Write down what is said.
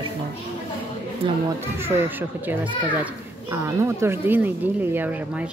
Ну, от, що я ще хотіла сказати. А, ну отож 2 неділі я вже майже.